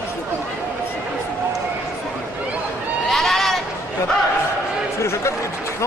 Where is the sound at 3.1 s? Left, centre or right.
Centre.